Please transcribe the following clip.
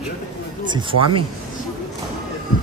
Ți-i foame?